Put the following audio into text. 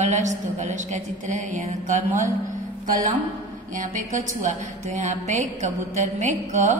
कलश, तो कलश का चित्र है। यहाँ कमल, कलम, यहाँ पे कछुआ, तो यहाँ पे कबूतर में क।